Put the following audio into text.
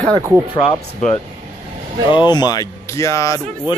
Kind of cool props, but oh my God, what